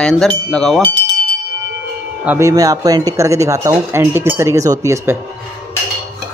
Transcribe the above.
अंदर लगा हुआ। अभी मैं आपको एंटिक करके दिखाता हूँ एंटिक किस तरीके से होती है इस पर।